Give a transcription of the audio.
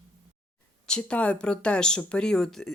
Читаю про те, що період